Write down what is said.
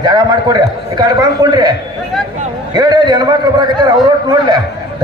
ಜಾಗ ಮಾಡ್ಕೊಡ್ರಿ, ಈ ಕಡೆ ಬಂದ್ ಕೊಂಡ್ರಿ. ಹೇಳಿ ಹೆಣ್ಮಕ್ಳು ಬರಾಕತ್ತಾರ, ಅವ್ರ ಒಟ್ಟು ನೋಡ್ಲೆ.